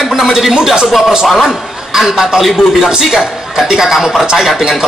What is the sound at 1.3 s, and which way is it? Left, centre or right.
Speech, centre.